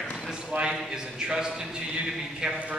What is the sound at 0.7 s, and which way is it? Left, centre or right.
A man's voice, centre.